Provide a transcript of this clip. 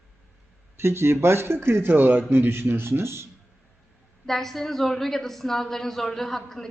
Peki başka kriter olarak ne düşünürsünüz? Derslerin zorluğu ya da sınavların zorluğu hakkında.